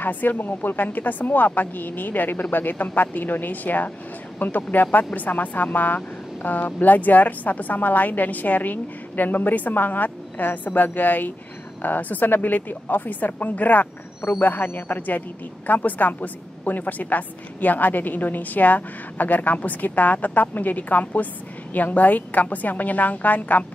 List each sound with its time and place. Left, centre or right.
0.0 s speech: left